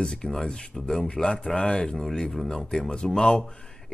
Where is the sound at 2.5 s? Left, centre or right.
Centre.